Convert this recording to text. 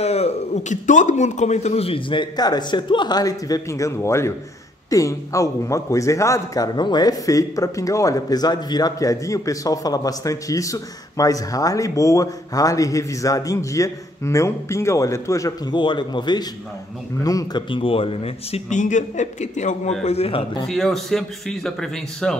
O que todo mundo comenta nos vídeos, né? Cara, se a tua Harley estiver pingando óleo, tem alguma coisa errada, cara. Não é feito para pingar óleo. Apesar de virar piadinha, o pessoal fala bastante isso, mas Harley boa, Harley revisada em dia, não pinga óleo. A tua já pingou óleo alguma vez? Não, nunca. Nunca pingou óleo, né? Se pinga, é porque tem alguma coisa errada. E eu sempre fiz a prevenção.